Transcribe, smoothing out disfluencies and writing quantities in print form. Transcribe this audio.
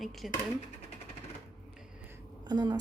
Ekledim. Ananas.